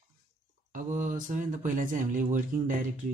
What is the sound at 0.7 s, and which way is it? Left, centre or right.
Speech, right.